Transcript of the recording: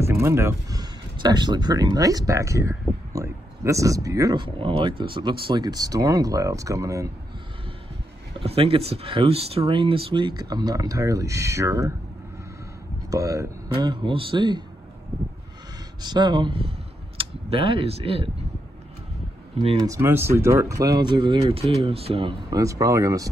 Window. It's actually pretty nice back here. Like, this is beautiful. I like this. It looks like it's storm clouds coming in. I think it's supposed to rain this week. I'm not entirely sure, but we'll see. So that is it. I mean, it's mostly dark clouds over there too, so that's probably going to